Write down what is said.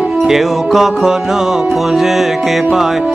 কেউ কখনো খুঁজে কে পায়।